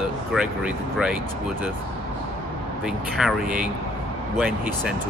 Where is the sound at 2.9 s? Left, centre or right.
Centre.